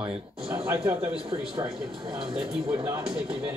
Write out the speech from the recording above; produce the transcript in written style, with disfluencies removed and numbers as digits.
I thought that was pretty striking, that he would not take advantage.